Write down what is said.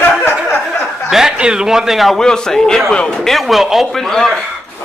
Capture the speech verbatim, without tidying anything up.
That is one thing I will say. It will it will open up.